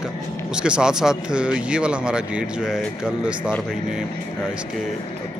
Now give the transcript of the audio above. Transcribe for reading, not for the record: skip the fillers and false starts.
उसके साथ साथ ये वाला हमारा गेट जो है, कल सतार भाई ने इसके।